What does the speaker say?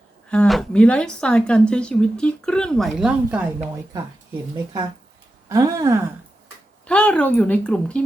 5. มีไลฟ์สไตล์การใช้ชีวิตที่เคลื่อนไหวร่างกายน้อยค่ะ เห็นไหมคะ ถ้าเราอยู่ในกลุ่มที่